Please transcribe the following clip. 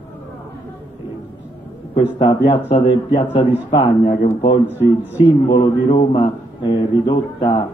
Questa piazza di Spagna, che è un po' il simbolo di Roma, ridotta.